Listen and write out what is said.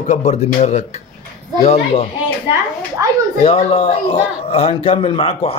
وكبر دماغك. يلا. أيوه زي يلا. هنكمل معاكم.